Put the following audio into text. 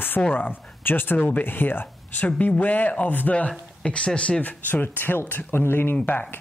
Forearm, just a little bit here. So beware of the excessive sort of tilt on leaning back.